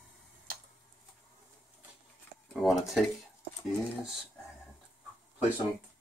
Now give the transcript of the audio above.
We want to take these and place them.